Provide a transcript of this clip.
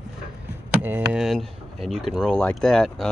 And you can roll like that.